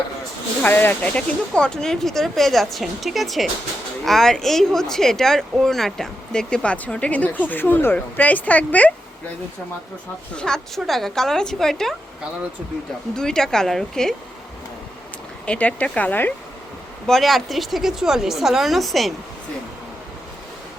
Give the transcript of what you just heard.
ঘাড়ারাটা, এটা কিন্তু কটনের ভিতরে পেয়ে যাচ্ছেন, ঠিক আছে? আর এই হচ্ছে এটার ওড়নাটা, দেখতে পাচ্ছেন, ওটা কিন্তু খুব সুন্দর। প্রাইস থাকবে? প্রাইস হচ্ছে মাত্র 700। 700 টাকা। কালার আছে কয়টা? কালার হচ্ছে দুইটা। দুইটা কালার, ওকে। এটা একটা কালার, বডি 38 থেকে 44, সালোয়ারও সেম। সেম।